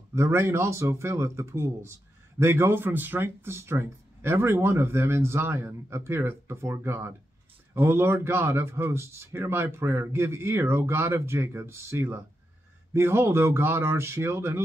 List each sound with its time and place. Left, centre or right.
0.1 s speech: right